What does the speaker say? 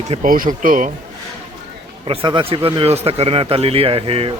इथे पाहू शकतो, प्रसादाची पण व्यवस्था करण्यात आलेली आहे.